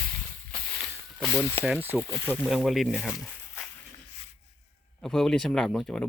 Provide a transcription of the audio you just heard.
ตำบลแสนสุขอำเภอเมืองวารินเนี่ยครับ อำเภอวารินชำราบจังหวัด